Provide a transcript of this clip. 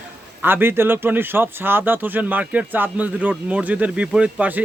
Abid electronic shop, Shahadat Hossain market, Chand Masjid road, মসজিদের বিপরীত পাশে।